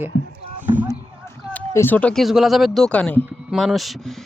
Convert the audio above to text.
এই ছোটো কিসগুলা যাবে দোকানে, মানুষ।